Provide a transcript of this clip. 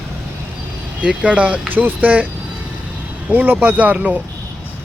ఇక్కడ చూస్తే పూల బజార్లో.